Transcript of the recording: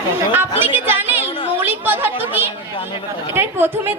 আপনি কি জানেন মৌলিক পদার্থ কি? এটাই প্রথমে।